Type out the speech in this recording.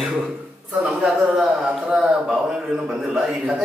Sir, ನಮ್ಗೆ ಆ ಥರ ಭಾವನೆಗಳೇನು ಬಂದಿಲ್ಲ. ಈ ಕತೆ.